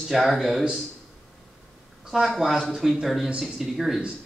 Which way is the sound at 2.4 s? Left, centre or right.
Centre.